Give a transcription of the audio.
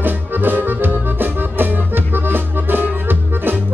(no speech)